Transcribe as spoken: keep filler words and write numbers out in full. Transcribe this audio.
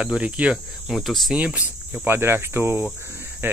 Aqui, ó, muito simples. Meu padrasto.